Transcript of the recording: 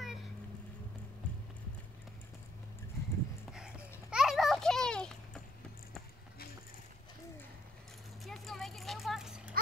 I'm okay. You have to go make a new box?